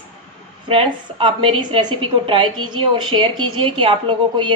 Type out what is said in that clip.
friends, आप मेरी इस रेसिपी को ट्राई कीजिए और शेयर कीजिए कि आप लोगों को ये